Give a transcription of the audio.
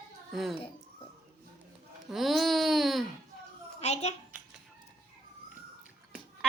হুম হুম। এটা।